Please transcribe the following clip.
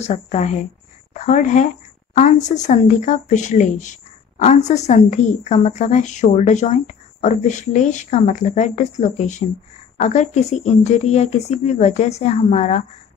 सकता है। थर्ड है अंश संधि का विश्लेष। अंश संधि का मतलब है शोल्डर जॉइंट और विश्लेष का मतलब है डिसलोकेशन। अगर किसी इंजरी या किसी भी वजह से हमारा